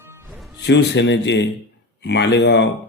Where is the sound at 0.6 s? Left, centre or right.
Left.